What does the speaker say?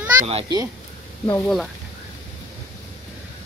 Chamar aqui? Não, vou lá.